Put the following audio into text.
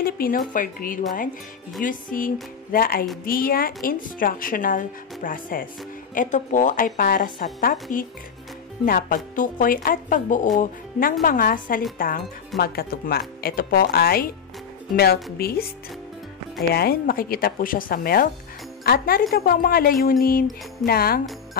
Filipino for Grade 1 using the IDEA Instructional Process. Ito po ay para sa topic na pagtukoy at pagbuo ng mga salitang magkatugma. Ito po ay MELC-based. Ayan, makikita po siya sa MELC. At narito po ang mga layunin ng